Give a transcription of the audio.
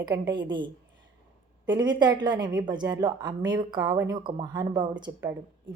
ఎందుకంటే ఇది తెలివితేటలు అనేవి బజార్లో అమ్మేవి కావని ఒక మహానుభావుడు చెప్పాడు.